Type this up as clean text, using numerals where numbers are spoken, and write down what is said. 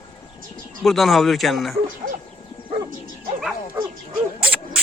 Buradan havlıyor kendine.